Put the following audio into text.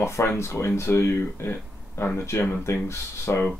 My friends got into it and the gym and things, so.